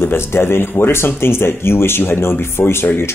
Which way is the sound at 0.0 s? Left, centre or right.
Left.